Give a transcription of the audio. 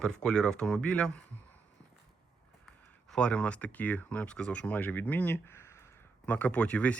Тепер в колір автомобіля. Фари у нас такі, ну, я б сказав, що майже відмінні. На капоті висів.